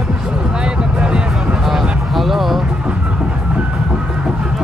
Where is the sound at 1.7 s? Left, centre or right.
Centre.